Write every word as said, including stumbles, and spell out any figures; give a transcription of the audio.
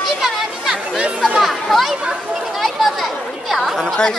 いいかな、みんなピースとか可愛いポーズつけて、可愛いポーズいくよ。あの会場。